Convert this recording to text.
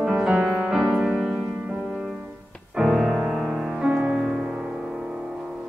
(no speech)